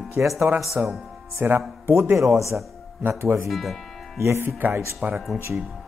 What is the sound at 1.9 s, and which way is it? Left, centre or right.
Speech, right.